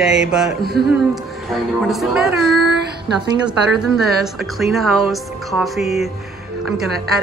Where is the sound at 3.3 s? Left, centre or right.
Centre.